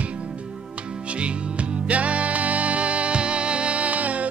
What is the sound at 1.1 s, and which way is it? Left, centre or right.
Music, right.